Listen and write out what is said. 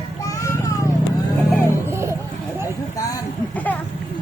ไปคือกัน